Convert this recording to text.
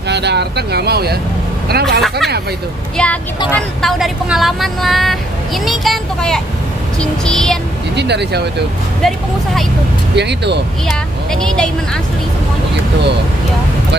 Nggak ada harta nggak mau ya. Kenapa, alasannya apa itu? Ya kita kan tahu dari pengalaman lah. Ini kan tuh kayak cincin. Cincin dari siapa itu? Dari pengusaha itu. Yang itu? Iya. Oh. Tadi diamond asli semuanya. Oh gitu. Iya. Bukan.